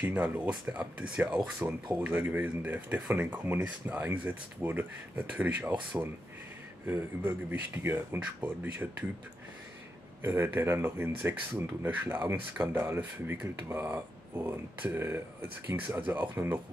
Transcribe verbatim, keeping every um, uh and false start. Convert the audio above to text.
China los. Der Abt ist ja auch so ein Poser gewesen, der, der von den Kommunisten eingesetzt wurde. Natürlich auch so ein äh, übergewichtiger, unsportlicher Typ, äh, der dann noch in Sex- und Unterschlagungsskandale verwickelt war. Und äh, es ging es also auch nur noch